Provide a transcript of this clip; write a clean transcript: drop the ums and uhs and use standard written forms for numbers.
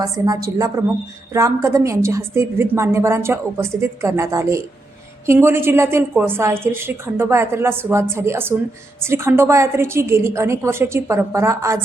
सेना जिल्हा प्रमुख राम कदम यांच्या हस्ते विविध मान्यवरांच्या उपस्थितीत करण्यात आले. हिंगोली जिल्ह्यातील कोळसा येथील श्री खंडोबा यात्रेला सुरुवात झाली असून श्री खंडोबा यात्रेची गेली अनेक वर्षाची परंपरा आज.